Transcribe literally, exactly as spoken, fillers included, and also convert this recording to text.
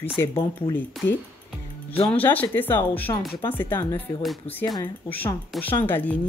Puis c'est bon pour l'été. Donc j'ai acheté ça au champ. Je pense que c'était à neuf euros et poussière, hein, au champ, au champ Gallieni.